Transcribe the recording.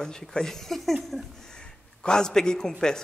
Quase caí. Quase peguei com o pé.